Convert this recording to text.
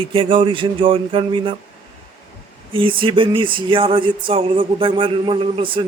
K Gowreeshan, joint convener EC Benny, CR Ajith, സൗഹൃദ കൂട്ടായ്മ അരൂർ മണ്ഡലം പ്രസിഡന്റ്.